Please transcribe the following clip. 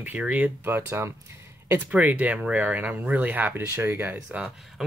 Period, but it's pretty damn rare, and I'm really happy to show you guys. I'm